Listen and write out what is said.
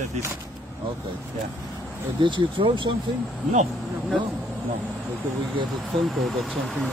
This. Okay. Yeah. Did you throw something? No. No. No. Because we get a phone call that something.